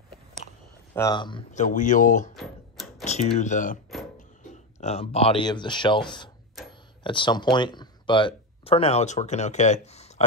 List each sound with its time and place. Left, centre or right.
0.9 s speech: centre
2.3 s a sound: centre
3.1 s speech: left
4.7 s speech: left